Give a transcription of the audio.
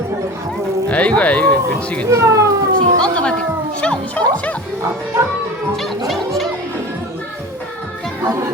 아이고 아이고, 그렇지 그렇지. 그렇지, 던져봐 이렇게. 슈, 슈, 슈. 슈, 슈, 슈.